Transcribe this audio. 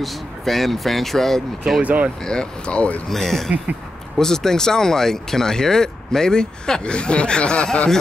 Fan and fan shroud. It's always on. Yeah, it's always on. Man. What's this thing sound like? Can I hear it? Maybe?